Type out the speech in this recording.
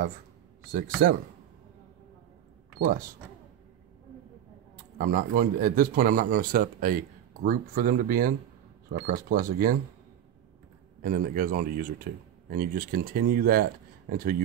6, 7. Plus. I'm not going to, at this point, I'm not going to set up a group for them to be in. So I press plus again, and then it goes on to user 2. And you just continue that until you